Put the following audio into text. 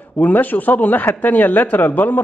والماشي قصاده الناحية الثانية ال lateral palmar.